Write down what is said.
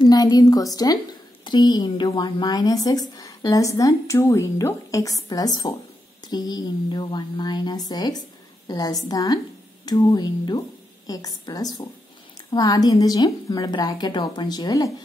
19th question, 3 into 1 minus x less than 2 into x plus 4. 3 into 1 minus x less than 2 into x plus 4. അപ്പോൾ ആദ്യം എന്ത് ചെയ്യും? നമ്മൾ bracket open ചെയ്യും അല്ലേ?